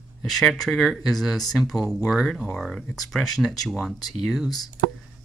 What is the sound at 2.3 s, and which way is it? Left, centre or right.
Speech, centre.